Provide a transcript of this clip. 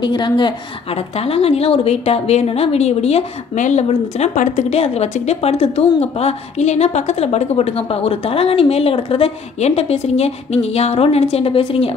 அப்படிங்கிறாங்க. அட தலகாணிலாம் ஒரு வெயிட்டாக வேணும்னா விடிய விடிய மேலே விழுந்துச்சுன்னா படுத்துக்கிட்டே அதில் வச்சுக்கிட்டே படுத்து தூங்குங்கப்பா, இல்லைன்னா பக்கத்தில் படுக்க போட்டுங்கப்பா. ஒரு தலகாணி மேலே கிடக்கிறத என்கிட்ட பேசுகிறீங்க, நீங்கள் யாரோ நினச்சி என்கிட்ட பேசுகிறீங்க.